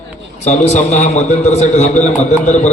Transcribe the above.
चालू सामना हा मध्यंतरासाठी थांबलेला. मध्यंतर.